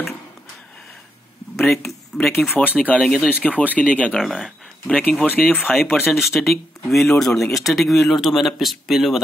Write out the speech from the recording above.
Breaking force निकालेंगे तो इसके फोर्स के लिए क्या करना है, ब्रेकिंग फोर्स के लिए 5% static wheel load जोड़ देंगे। Static wheel load जो मैंने पहले बताया।